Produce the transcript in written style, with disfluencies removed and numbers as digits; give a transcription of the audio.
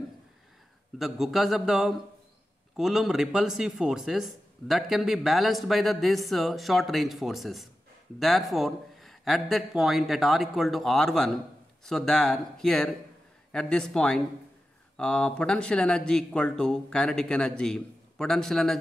The because of the Coulomb repulsive forces that can be balanced by this short range forces. Therefore, at that point at R equal to R1, so there here at this point potential energy equal to kinetic energy, potential energy.